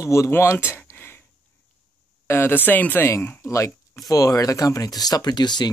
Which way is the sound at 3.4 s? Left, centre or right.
Left.